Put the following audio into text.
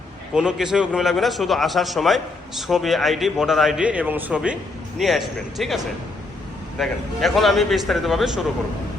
কোনো কিছুই অগ্রিম লাগবে না, শুধু আসার সময় ছবি ID, voter ID এবং ছবি নিয়ে আসবেন, ঠিক আছে? দেখেন, এখন আমি বিস্তারিতভাবে শুরু করব।